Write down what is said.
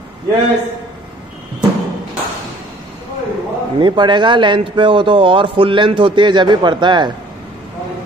Yes. नहीं पड़ेगा length पे, वो तो और फुल लेंथ होती है जब ही पड़ता है।